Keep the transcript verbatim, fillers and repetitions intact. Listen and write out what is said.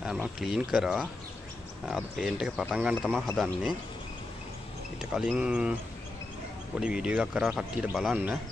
මම ක්ලීන් කරා. අද පේන්ට් එක පටන් ගන්න තමයි හදන්නේ. ඊට කලින් පොඩි වීඩියෝ එකක් කරා කට්ටියට බලන්න.